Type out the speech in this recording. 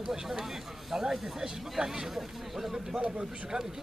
Εδώ, εσύ εκεί. Καλά και θέσεις, μην κάθεσαι εδώ. Όταν παίρνει την μπάλα από πίσω, κάνει εκεί.